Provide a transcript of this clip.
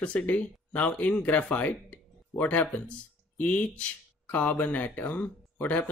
Now in graphite, what happens? Each carbon atom,